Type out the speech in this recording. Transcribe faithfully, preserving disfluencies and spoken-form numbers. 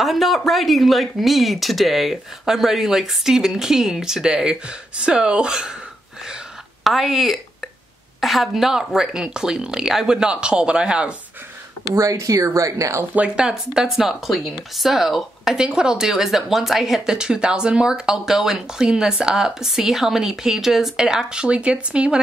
I'm not writing like me today. I'm writing like Stephen King today. So I have not written cleanly. I would not call what I have right here, right now. Like that's, that's not clean. So I think what I'll do is that once I hit the two thousand mark, I'll go and clean this up, see how many pages it actually gets me when